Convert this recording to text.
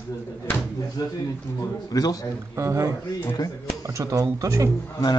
Resolves? Hej. OK. A čo to útočí? Ne.